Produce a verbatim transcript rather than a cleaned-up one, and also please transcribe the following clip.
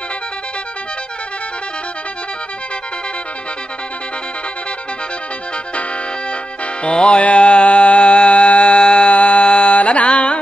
โอ้ย ละนะ